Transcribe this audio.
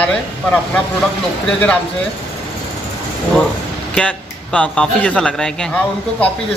रहे, पर अपना प्रोडक्ट लोकप्रिय के नाम से है। तो क्या कॉफ़ी जैसा लग रहा है क्या? हाँ, उनको कॉपी।